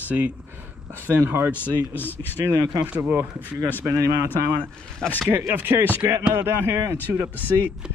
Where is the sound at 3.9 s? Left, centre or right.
Right.